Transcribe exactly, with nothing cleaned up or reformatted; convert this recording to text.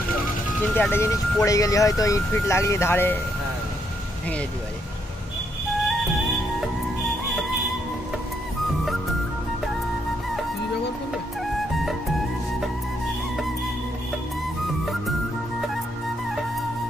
কিন্তু একটা জিনিস পড়ে গেলে হয়তো ইট ফিট লাগলে ধারে ভেঙে যেতে পারে। তুমি ব্যবহার করবে?